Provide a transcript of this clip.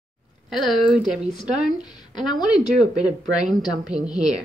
Hello, Debbie Stone, and I want to do a bit of brain dumping here.